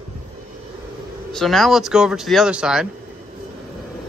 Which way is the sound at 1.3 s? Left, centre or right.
Centre.